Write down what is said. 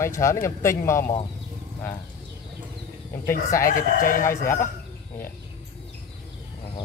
ច្រើនខ្ញុំទិញមកហ្មងបាទខ្ញុំទិញខ្សែគេបច្ចេកឲ្យស្រាប់នេះ។